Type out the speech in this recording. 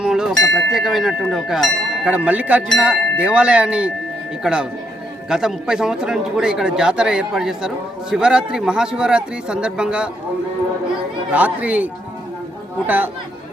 ఒక ప్రత్యేకమైనటువంటి ఒక ఇక్కడ మల్లికార్జున దేవాలయాన్ని ఇక్కడ గత 30 సంవత్సరాల నుంచి కూడా ఇక్కడ జాతర ఏర్పాటు చేస్తారు. శివరాత్రి, మహాశివరాత్రి సందర్భంగా రాత్రి పూట.